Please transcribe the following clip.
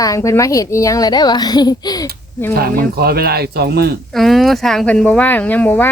างเพิ่นมาเฮ็ดอีหยังแล้วได้วะ ยัง ทางมันคอยเวลาอีก2 มื้อ อ๋อสร้างเพิ่นบ่ว่างยังบ่ว่าง